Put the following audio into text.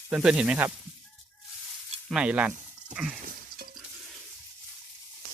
เพื่อนๆเห็นไหมครับ ไม่ลั่น